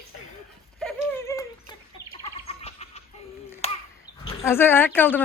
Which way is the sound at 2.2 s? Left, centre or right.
Centre.